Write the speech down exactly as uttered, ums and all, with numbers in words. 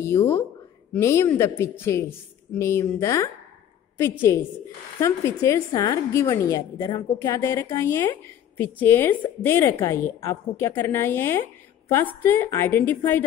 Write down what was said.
You name the pictures. Name the pictures. Some pictures are given here. इधर हमको क्या दे रखा है? पिक्चर्स दे रखा है। आपको क्या करना है? First identify.